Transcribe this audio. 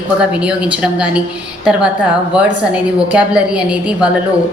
ఎక్కువగా వినియోగించడం కానీ, తర్వాత వర్డ్స్ అనేది, వొకాబులరీ అనేది వాళ్ళలో.